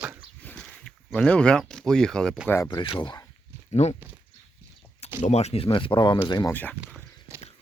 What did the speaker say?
Вони вже поїхали, поки я прийшов. Ну, домашніми справами займався.